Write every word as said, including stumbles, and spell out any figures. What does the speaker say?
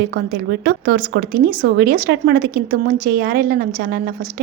ಬೇಕು ಅಂತ ಹೇಳ್ಬಿಟ್ಟು ತೋರಿಸ್ಕೊಡ್ತೀನಿ. So video start ಮಾಡೋದಕ್ಕಿಂತ ಮುಂಚೆ ಯಾರೆಲ್ಲ ನಮ್ಮ ಚಾನಲ್ನ ಫಸ್ಟ್.